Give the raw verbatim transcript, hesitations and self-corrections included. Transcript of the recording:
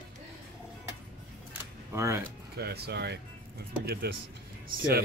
All right. Okay, sorry. Let me get this set.